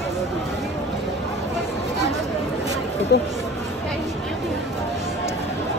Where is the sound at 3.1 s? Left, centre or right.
Left.